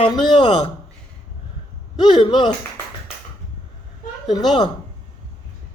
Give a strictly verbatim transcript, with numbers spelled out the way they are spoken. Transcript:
เลยอ่ะ เฮ้ยเห็นป่ะ เห็นป่ะ